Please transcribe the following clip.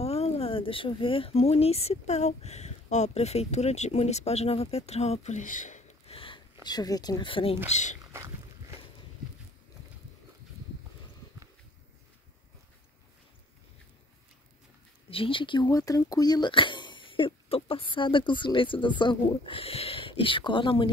Deixa eu ver, municipal. Ó, Prefeitura Municipal de Nova Petrópolis. Deixa eu ver aqui na frente. Gente, que rua tranquila. Eu tô passada com o silêncio dessa rua. Escola Municipal.